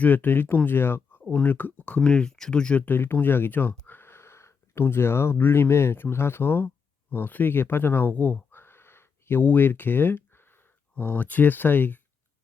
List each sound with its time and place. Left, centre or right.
0.0 s speech: left
2.0 s speech: centre
2.8 s speech: left